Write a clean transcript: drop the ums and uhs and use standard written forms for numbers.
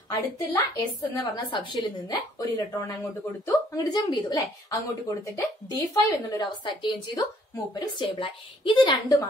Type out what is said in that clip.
അടുത്തുള്ള എസ് എന്ന് പറഞ്ഞ സബ്ഷെല്ലിൽ നിന്ന് ഒരു ഇലക്ട്രോൺ അങ്ങോട്ട് കൊടുത്തു, അങ്ങോട്ട് ജമ്പ് ചെയ്തു അല്ലെ. അങ്ങോട്ട് കൊടുത്തിട്ട് D5 എന്നുള്ളൊരു അവസ്ഥ അറ്റൈൻ ചെയ്തു, മൂപ്പരും സ്റ്റേബിൾ ആയി. ഇത് രണ്ടുമാണ്.